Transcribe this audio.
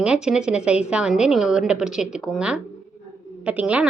சின்ன சின்ன சைஸாக வந்து நீங்கள் உருண்டை பிடிச்சி எடுத்துக்கோங்க. பார்த்திங்களா?